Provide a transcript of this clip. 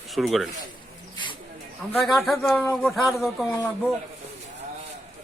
শুরু করেন। আমরা গাছের লাগবো, 7,000 কমান লাগবো।